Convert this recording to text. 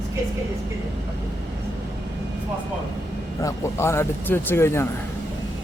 ഖുർആൻ അടിച്ചു വെച്ച് കഴിഞ്ഞാണ്.